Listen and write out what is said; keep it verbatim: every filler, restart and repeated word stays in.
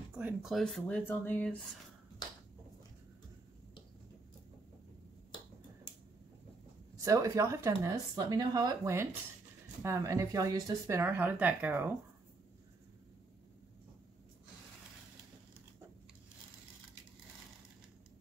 Go ahead and close the lids on these. So if y'all have done this, let me know how it went. Um, and if y'all used a spinner, how did that go?